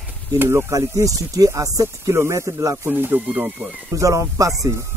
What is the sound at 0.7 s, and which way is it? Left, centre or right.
Speech, right.